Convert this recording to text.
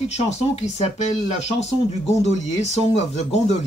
Petite chanson qui s'appelle la chanson du gondolier, Song of the Gondolier.